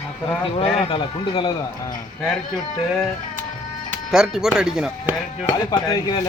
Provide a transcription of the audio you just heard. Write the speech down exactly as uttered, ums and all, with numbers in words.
இவ்வளோதான் தலை, குண்டு தலை தான். ஆ. பெரட்டி விட்டு. பெரட்டி போட்டு அடிக்கணும். பெரட்டி அது பற்ற வைக்கவே இல்லை.